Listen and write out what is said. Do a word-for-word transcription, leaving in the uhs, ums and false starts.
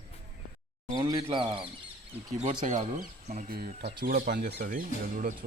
Only ఇట్లా ఈ కీబోర్డ్సే కాదు, మనకి టచ్ కూడా పనిచేస్తుంది. ఇక్కడ చూడొచ్చు.